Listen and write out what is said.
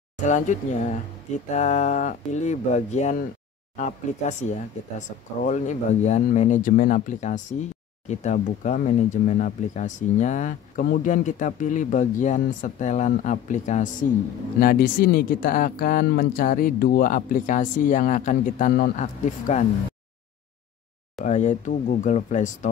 Selanjutnya kita pilih bagian aplikasi ya. Kita scroll nih bagian manajemen aplikasi. Kita buka manajemen aplikasinya, kemudian kita pilih bagian setelan aplikasi. Nah, di sini kita akan mencari dua aplikasi yang akan kita nonaktifkan, yaitu Google Play Store.